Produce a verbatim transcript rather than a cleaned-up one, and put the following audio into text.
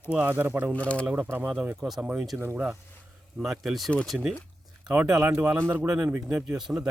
ఎక్కువ ఆధారపడి ఉండడం వల్ల కూడా ప్రమాదం ఎక్కువ సంభవించిందని కూడా నాకు తెలిసి వచ్చింది. కాబట్టి అలాంటి వాళ్ళందరూ కూడా నేను విజ్ఞప్తి చేస్తున్నా.